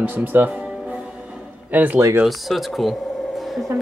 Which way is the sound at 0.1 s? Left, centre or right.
Right.